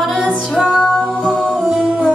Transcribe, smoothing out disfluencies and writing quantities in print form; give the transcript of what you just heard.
Its road.